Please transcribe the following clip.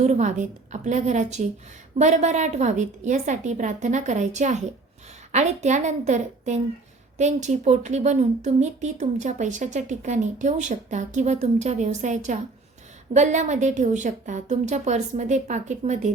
दूर व्हावेत, आपल्या घराची भरभराट व्हावीत यासाठी प्रार्थना करायची आहे. आणि त्यानंतर त्यांची पोटली बनवून तुम्ही ती तुमच्या पैशाच्या ठिकाणी ठेवू शकता किंवा तुमच्या व्यवसायाच्या गल्ल्यामध्ये ठेवू शकता, तुमच्या पर्समध्ये, पाकिटमध्ये.